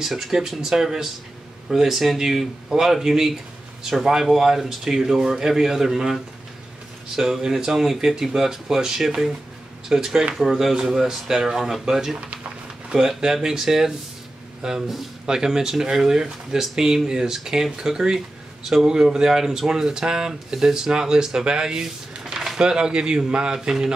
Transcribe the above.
Subscription service where they send you a lot of unique survival items to your door every other month. So, and it's only 50 bucks plus shipping. So it's great for those of us that are on a budget. But that being said, like I mentioned earlier, this theme is camp cookery. So we'll go over the items one at a time. It does not list a value, but I'll give you my opinion.